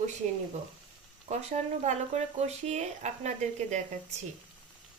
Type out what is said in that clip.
কষিয়ে নিব। কষানো ভালো করে কষিয়ে আপনাদেরকে দেখাচ্ছি।